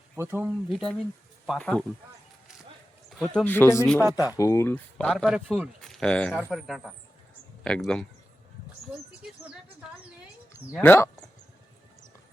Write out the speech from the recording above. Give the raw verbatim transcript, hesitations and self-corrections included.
প্রথম ভিটামিন পাতা, ফুল, প্রথম ভিটামিন সজনে পাতা, ফুল, পাতা। তারপরে ফুল, হ্যাঁ তারপরে ডাঁটা। একদম। বলছি কি ছোট একটা ডাল নেই? না।